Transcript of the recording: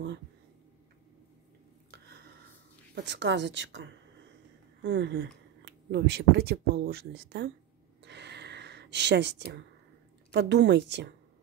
Подсказочка. Угу. Ну, вообще противоположность, да? Счастье. Подумайте.